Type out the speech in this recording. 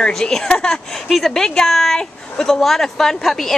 Energy. He's a big guy with a lot of fun puppy